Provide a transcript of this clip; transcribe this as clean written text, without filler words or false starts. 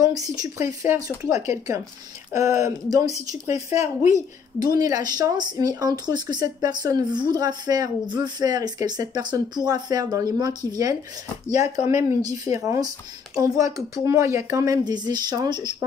Donc, si tu préfères, surtout à quelqu'un, donc si tu préfères, oui, donner la chance, mais entre ce que cette personne voudra faire ou veut faire et ce que cette personne pourra faire dans les mois qui viennent, il y a quand même une différence. On voit que pour moi, il y a quand même des échanges. Je pense.